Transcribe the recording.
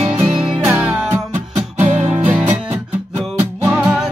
I'm hoping the one.